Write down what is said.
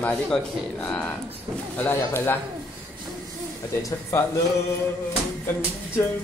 買呢個旗啦，好啦，入去啦，我哋出發咯，緊張。